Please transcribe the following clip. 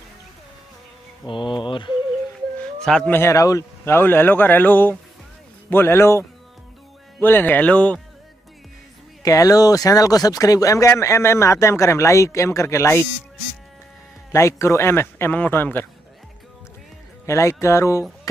और साथ में है राहुल। राहुल हेलो कर, हेलो बोल, हेलो बोले ना, हेलो के हेलो, चैनल को सब्सक्राइब एम एम एम हाथ एम कर, एम लाइक एम करके लाइक, लाइक करो, एम एम अंगूठो एम कर, लाइक करो।